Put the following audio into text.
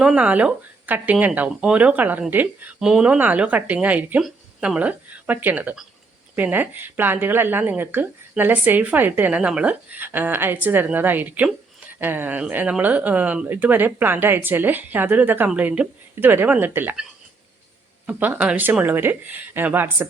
നാലോ കട്ടിങ് ഉണ്ടാവും. ഓരോ കളറിന്റെയും മൂന്നോ നാലോ കട്ടിങ് ആയിരിക്കും നമ്മൾ വയ്ക്കണത്. പിന്നെ പ്ലാന്റുകളെല്ലാം നിങ്ങൾക്ക് നല്ല സേഫായിട്ട് തന്നെ നമ്മൾ അയച്ചു തരുന്നതായിരിക്കും. നമ്മൾ ഇതുവരെ പ്ലാന്റ് അയച്ചാൽ യാതൊരുവിധ കംപ്ലൈൻറ്റും ഇതുവരെ വന്നിട്ടില്ല. അപ്പോൾ ആവശ്യമുള്ളവർ വാട്സപ്പ്.